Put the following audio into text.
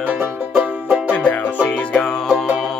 And now she's gone.